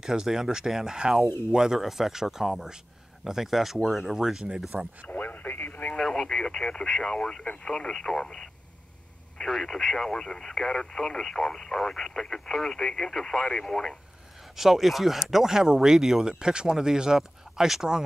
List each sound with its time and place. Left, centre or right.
0.0 s speech: centre
5.0 s radio: left
5.9 s speech: centre
14.5 s speech: centre